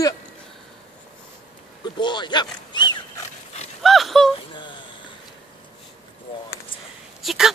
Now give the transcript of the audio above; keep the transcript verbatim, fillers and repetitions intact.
Good boy, yeah. Oh. Good boy. You come.